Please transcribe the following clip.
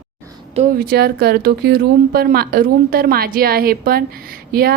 तो विचार करतो की रूम तर माझी आहे, पण या.